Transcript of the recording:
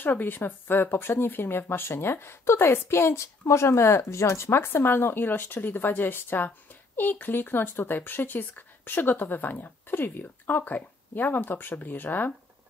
Robiliśmy w poprzednim filmie w maszynie. Tutaj jest 5, możemy wziąć maksymalną ilość, czyli 20 i kliknąć tutaj przycisk przygotowywania. Preview. Ok, ja Wam to przybliżę.